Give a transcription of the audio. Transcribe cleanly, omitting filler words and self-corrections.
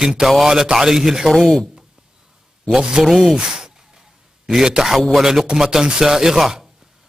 توالت عليه الحروب والظروف ليتحول لقمة سائغة.